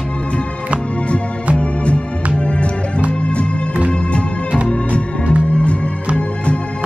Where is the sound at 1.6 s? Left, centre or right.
Left.